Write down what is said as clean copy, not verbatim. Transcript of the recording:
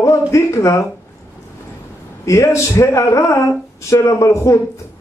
אורות דיקנה יש הארה של המלכות.